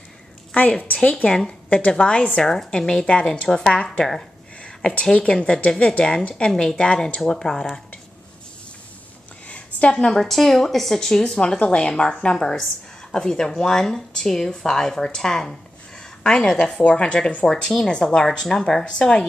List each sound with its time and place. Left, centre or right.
0.6 s a woman's voice: left
2.4 s a woman's voice: centre
5.4 s a woman's voice: left; by 6.8 s centre
6.8 s a woman's voice: left
7.2 s speech: centre
9.5 s a sound: left
10.1 s a woman's voice: centre
17.5 s speech: centre